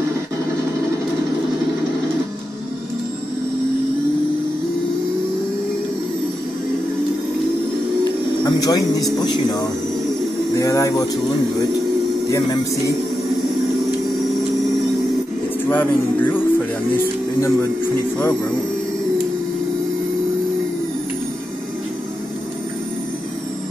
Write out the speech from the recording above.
I'm enjoying this bus, you know. The Arrivo 200, the MMC. It's driving beautifully on this number 24 route.